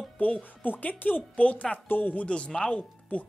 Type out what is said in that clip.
Paul. Por que que o Paul tratou o Rudeus mal? Por